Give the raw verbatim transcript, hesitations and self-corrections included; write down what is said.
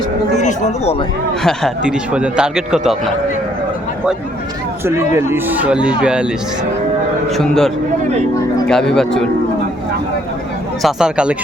তিরিশ পর্যন্ত বলে। তিরিশ পর্যন্ত। টার্গেট কত আপনার? চল্লিশ বিয়াল্লিশ। চল্লিশ বিয়াল্লিশ। সুন্দর গাভী বাছুর, চাচার কালেকশন।